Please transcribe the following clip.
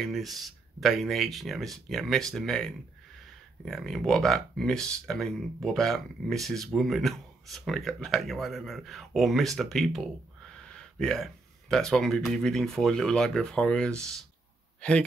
In this day and age, you know, Mr. Men. You know, I mean, what about Miss? I mean, what about Mrs. Woman or something like that? You know, I don't know. Or Mr. People. But yeah, that's what I'm going to be reading for Little Library of Horrors. Hey.